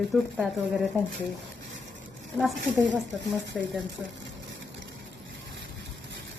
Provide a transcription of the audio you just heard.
तुटतात वगैरे त्यांचे, पण असं कुठेही बसतात, मस्त आहे त्यांचं.